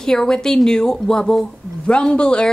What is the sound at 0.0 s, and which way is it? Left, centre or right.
A woman's voice, centre.